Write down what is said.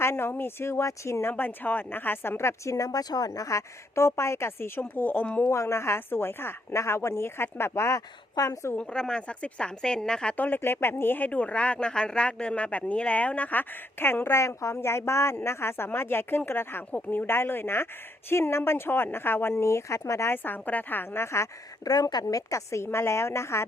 น้องมีชื่อว่าชินน้ำบัญชรนะคะสำหรับชินน้ำบัญชรนะคะโตไปกับสีชมพูอมม่วงนะคะ สวยค่ะนะคะ วันนี้คัดแบบว่าความสูงประมาณสัก 13 เซนนะคะ ต้นเล็กๆ แบบนี้ให้ดูรากนะคะ รากเดินมาแบบนี้แล้วนะคะ แข็งแรงพร้อมย้ายบ้านนะคะ สามารถย้ายขึ้นกระถาง 6 นิ้วได้เลยนะ ชินน้ำบัญชรนะคะ วันนี้คัดมาได้ 3 กระถางนะคะ เริ่มกัดเม็ดกัดสีมาแล้วนะคะ